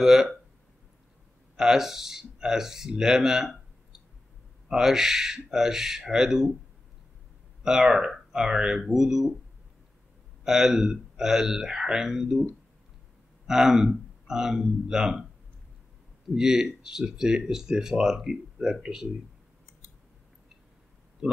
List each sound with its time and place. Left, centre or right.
0.0 s speech: centre
1.6 s speech: centre
4.6 s speech: centre
7.6 s speech: centre
10.4 s speech: centre
13.5 s speech: centre
16.3 s speech: centre
21.2 s speech: centre